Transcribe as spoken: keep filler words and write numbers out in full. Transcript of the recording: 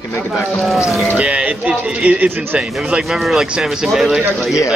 Can make it back from almost anywhere. Yeah, it, it, it, it's insane. It was like, remember like Samus and Melee? Like, Yeah.